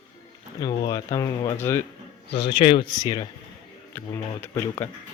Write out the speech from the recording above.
Вот, там от, зазвичай от сіре, так би мовити, пилюка.